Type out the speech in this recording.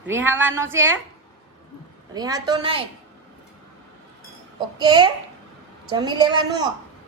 રિહાવાનો છે? રિહાતો નહીં, ઓકે? જમી લેવાનું.